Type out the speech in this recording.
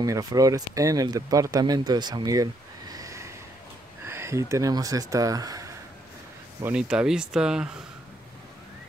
Miraflores, en el departamento de San Miguel. Y tenemos esta bonita vista.